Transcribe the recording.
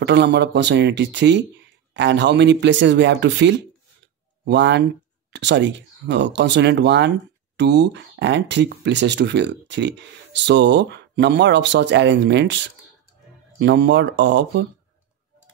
Total number of consonant is 3, and how many places we have to fill? Consonant 1, 2 and 3 places to fill, 3. So number of such arrangements, number of